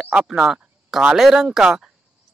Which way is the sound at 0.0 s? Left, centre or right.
Centre.